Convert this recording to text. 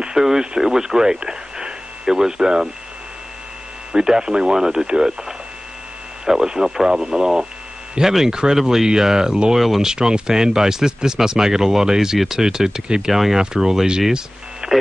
Enthused. It was great. It was, we definitely wanted to do it. That was no problem at all. You have an incredibly loyal and strong fan base. This must make it a lot easier too to keep going after all these years.